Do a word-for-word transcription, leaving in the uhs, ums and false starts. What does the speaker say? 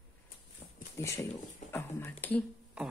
Deixa eu arrumar aqui, ó.